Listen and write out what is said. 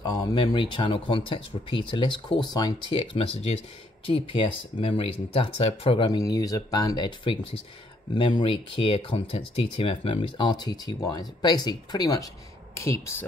Are memory channel context, repeater list, call sign, TX messages, GPS memories and data, programming user, band edge frequencies, memory, keyer contents, DTMF memories, RTTYs. It basically pretty much keeps